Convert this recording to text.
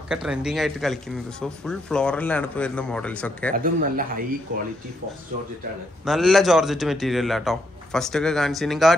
ഒക്കെ ട്രെൻഡിങ് ആയിട്ട് കളിക്കുന്നത്. സോ ഫുൾ ഫ്ലോറലിലാണ് ഇപ്പോൾ വരുന്ന മോഡൽസ് ഒക്കെ. അതും നല്ല high quality Fox georgette ആണ്. നല്ല ജോർജറ്റ് മെറ്റീരിയൽ ആട്ടോ. ഫസ്റ്റ് ഒക്കെ കാണിച്ചതിനെക്കാട്ടി.